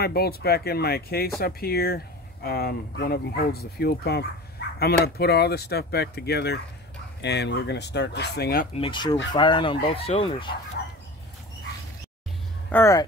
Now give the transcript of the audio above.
My bolts back in my case up here. One of them holds the fuel pump. I'm going to put all this stuff back together and we're going to start this thing up and make sure we're firing on both cylinders. All right,